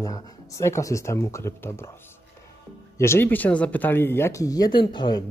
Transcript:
Z ekosystemu CryptoBros. Jeżeli byście nas zapytali, jaki jeden projekt